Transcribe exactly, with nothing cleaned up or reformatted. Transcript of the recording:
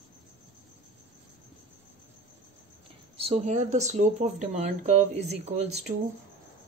So here the slope of demand curve is equals to